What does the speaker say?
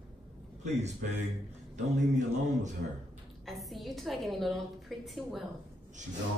Please, Peg, don't leave me alone with her. I see you two are getting along pretty well. She's all.